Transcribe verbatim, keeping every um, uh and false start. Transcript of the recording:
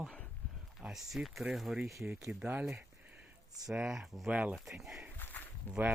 А ці три горіхи, які далі, це велетень.